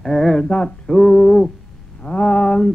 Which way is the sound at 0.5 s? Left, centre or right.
Left.